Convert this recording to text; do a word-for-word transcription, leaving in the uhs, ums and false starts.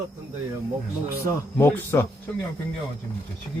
같은데요, 목서. 목서. 목서. 청량 백량은 지금 이제 시기.